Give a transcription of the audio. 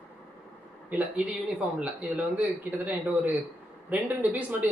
இல்லை, இது யூனிஃபார்ம் இல்லை. இதில் வந்து கிட்டத்தட்ட என்கிட்ட ஒரு ரெண்டு ரெண்டு பீஸ் மட்டும்.